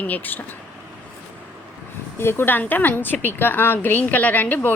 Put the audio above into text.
Extra. ఇది కూడా అంతే, మంచి గ్రీన్ కలర్ అండి.